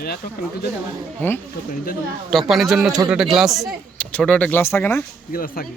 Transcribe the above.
হুম, টক পানির জন্য ছোট একটা গ্লাস থাকে না? গ্লাস থাকে।